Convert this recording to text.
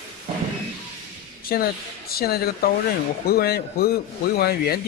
现在这个刀刃，我回完原点。